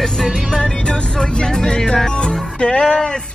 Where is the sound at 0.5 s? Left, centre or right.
Left.